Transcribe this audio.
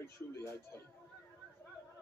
Truly I tell you.